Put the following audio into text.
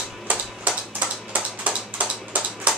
(no speech)